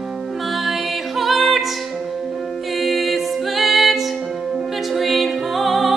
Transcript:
My heart is split between home.